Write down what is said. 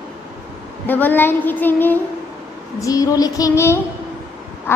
Double line खींचेंगे, 0 लिखेंगे।